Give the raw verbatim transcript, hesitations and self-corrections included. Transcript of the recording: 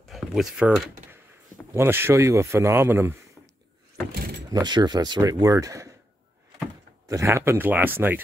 With fur. I want to show you a phenomenon. I'm not sure if that's the right word. That happened last night.